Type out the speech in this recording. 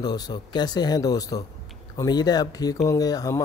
दोस्तों, कैसे हैं दोस्तों? उम्मीद है आप ठीक होंगे। हम।